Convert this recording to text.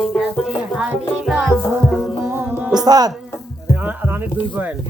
গেছে হারিবা ধর্ম। উস্তাদ। রানির 2 পয়েন্ট।